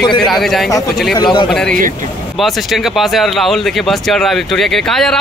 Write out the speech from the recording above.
फिर आगे जाएंगे। तो चलिए ब्लॉग में बने रहिए। बस स्टैंड के पास है और राहुल देखिए बस चढ़ रहा है विक्टोरिया के लिए। कहाँ जा रहा?